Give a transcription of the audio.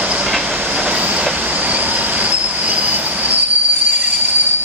(no speech)